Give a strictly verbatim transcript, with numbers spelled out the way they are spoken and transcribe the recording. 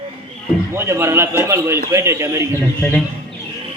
மூஞ்ச பாருங்களா, பெருமாள் கோயிலுக்கு போயிட்டு வச்ச மாதிரி இருக்குது.